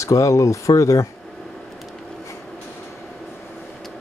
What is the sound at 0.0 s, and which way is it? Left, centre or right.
Speech, left.